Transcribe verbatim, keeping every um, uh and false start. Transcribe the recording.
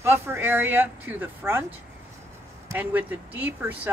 Buffer area to the front, and with the deeper side.